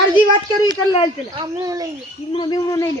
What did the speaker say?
અરજી વાત કરવી કર લે પેલા. આમણું લઈ લે. ઈમણો બીમણો નહીં લે.